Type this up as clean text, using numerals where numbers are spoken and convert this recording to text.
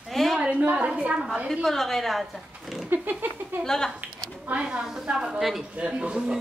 No अरे, no अरे। People लगाइरहेछ। लगा। नानी।